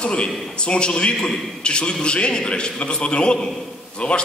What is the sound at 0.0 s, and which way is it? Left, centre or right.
A man's voice, left.